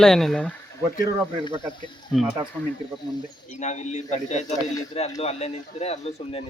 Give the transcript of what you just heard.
ಏನಿಲ್ಲ. ಗೊತ್ತಿರೋರು ಒಬ್ರು ಇರ್ಬೇಕು, ಅದಕ್ಕೆ ಮಾತಾಡ್ಸ್ಕೊಂಡು ನಿಂತಿರ್ಬೇಕು ಮುಂದೆ. ಈಗ ನಾವ್ ಇಲ್ಲಿ ಪರಿಚಯ ಇದ್ದವ್ರು ಇಲ್ಲಿ ಇದ್ರೆ ಅಲ್ಲೂ ಅಲ್ಲೇ ನಿಂತ್ರೆ ಅಲ್ಲೂ ಸುಮ್ನೆ.